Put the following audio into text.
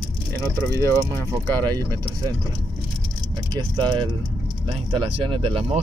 En otro video vamos a enfocar ahí Metrocentro. Aquí está las instalaciones de la